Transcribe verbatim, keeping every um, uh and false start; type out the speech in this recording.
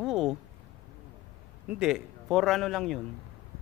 Oo. Hindi, for ano lang yun.